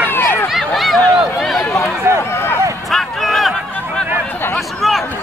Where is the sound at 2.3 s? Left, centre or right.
Left.